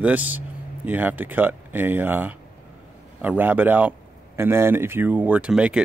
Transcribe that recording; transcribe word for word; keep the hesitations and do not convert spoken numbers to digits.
This, you have to cut a, uh, a rabbet out. And then if you were to make it